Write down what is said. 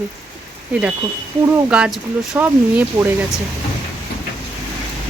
এই দেখো পুরো গাছগুলো সব নিয়ে পড়ে গেছে।